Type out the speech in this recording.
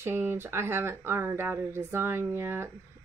Change. I haven't ironed out a design yet.